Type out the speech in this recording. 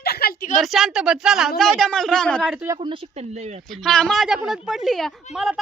बर शांत बस, चला जाऊ द्या मला रानात. गाडी तुझ्याकडून शिकते ना लय वेळा पडली. हा, माझ्याकडूनच पडली या. मला.